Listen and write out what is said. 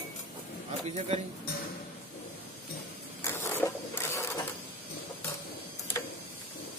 आप पीछे करें।